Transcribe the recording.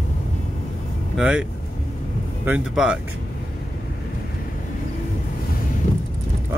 Right, round the back.